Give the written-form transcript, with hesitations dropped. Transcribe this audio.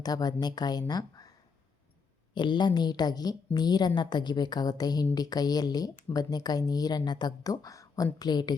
ಬದನೆಕಾಯಿನ ಎಲ್ಲ ನೀಟಾಗಿ ನೀರನ್ನು ತೆಗಿಬೇಕಾಗುತ್ತೆ. ಹಿಂಡಿ ಕೈಯಲ್ಲಿ ಬದನೆಕಾಯಿ ನೀರನ್ನು ತೆಗೆದು ಒಂದು ಪ್ಲೇಟಿಗೆ.